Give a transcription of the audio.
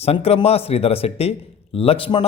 Sankramma Shridhara Shetty, Lakshmana.